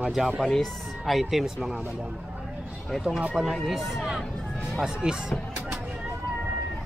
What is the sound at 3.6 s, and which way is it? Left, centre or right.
Speech, centre.